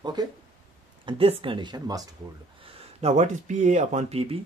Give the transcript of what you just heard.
Okay, and this condition must hold. Now what is PA upon PB?